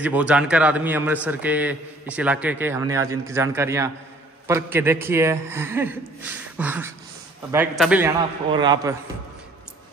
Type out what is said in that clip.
जी बहुत जानकार आदमी अमृतसर के इस इलाके के, हमने आज इनकी जानकारियाँ परख के देखी है। बैग चाबी ले आना और आप।